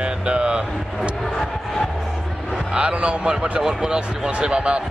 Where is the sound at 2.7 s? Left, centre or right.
Right.